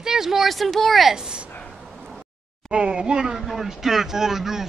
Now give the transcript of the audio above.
There's Morris and Boris. Oh, what a nice day for a new